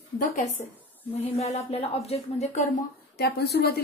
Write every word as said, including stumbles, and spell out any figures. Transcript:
The castle. मग हे मिळालं आपल्याला object म्हणजे कर्म, ते आपण सुरुवातीला.